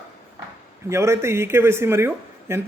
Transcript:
ఎవరైతే ఈకేవైసీ మరియు